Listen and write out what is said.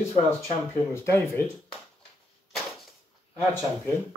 Israel's champion was David. Our champion.